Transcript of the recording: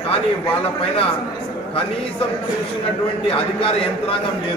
కానీ వాళ్ళ పైన కనీసం చూసినటువంటి అధికార యంత్రాంగం లేదు.